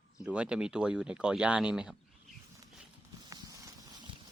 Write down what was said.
ดูว่าจะมีตัวอยู่ในกอหญ้านี่ไหมครับ